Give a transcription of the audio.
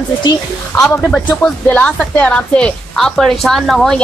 160। आप अपने बच्चों को दिला सकते हैं आराम से, आप परेशान ना हो।